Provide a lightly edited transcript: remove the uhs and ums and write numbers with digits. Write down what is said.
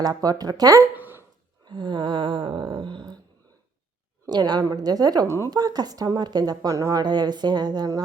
போட்டிருக்கேன். என்னால் முடிஞ்சது. ரொம்ப கஷ்டமாக இருக்குது இந்த பொண்ணோட விஷயம். இதெல்லாம்.